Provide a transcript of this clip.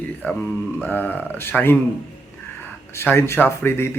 Shahin Shah Afridi.